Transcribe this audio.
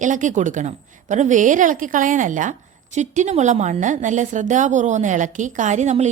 ഇളക്കി കൊടുക്കണം. കാരണം വേരിളക്കി കളയാനല്ല, ചുറ്റിനുമുള്ള മണ്ണ് നല്ല ശ്രദ്ധാപൂർവ്വം ഒന്ന് ഇളക്കി. കാര്യം നമ്മൾ